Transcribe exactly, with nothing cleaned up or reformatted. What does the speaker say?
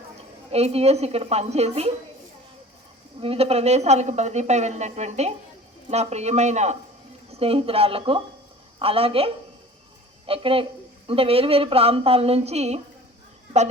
Eight years ఇక్కడ పనిచేసి వివిధ ప్రదేశాలకు బదిలీపై వెళ్ళినటువంటి నా ప్రియమైన స్నేహితురాళ్లకు, అలాగే ఎక్కడ అంటే వేరు వేరు ప్రాంతాల నుంచి.